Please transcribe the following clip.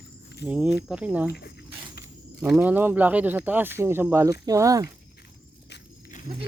Hingi pa rin ah. Mamaya naman, Blackie, doon sa taas yung isang balot nyo ha.